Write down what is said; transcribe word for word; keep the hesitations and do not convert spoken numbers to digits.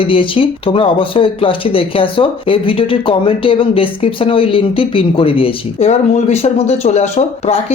দিয়েছি, তোমরা অবশ্যই ওই ক্লাসটি দেখে আসো। এই ভিডিওটির কমেন্টে এবং ডেসক্রিপশনে ওই লিঙ্কটি পিন করে দিয়েছি। এবার মূল বিষয়ের মধ্যে চলে আসো। প্রাকৃতিক।